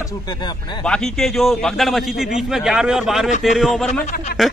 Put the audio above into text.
छूटे थे अपने। बाकी के जो भगदड़ मची थी बीच में 11वें और 12वें 13वें ओवर में।